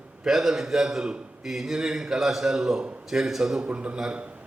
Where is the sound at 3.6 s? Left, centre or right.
Right.